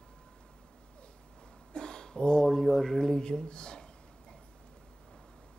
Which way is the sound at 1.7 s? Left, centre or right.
Left.